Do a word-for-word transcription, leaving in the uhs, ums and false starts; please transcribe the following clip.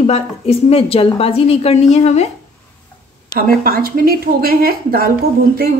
इसमें जल्दबाजी नहीं करनी है हमें। हमें पाँच मिनट हो गए हैं दाल को भूनते हुए।